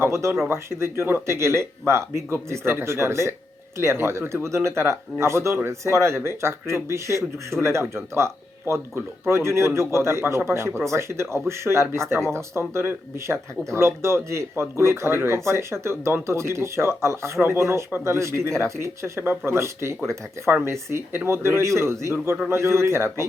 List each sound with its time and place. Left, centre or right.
0.0 s speech: right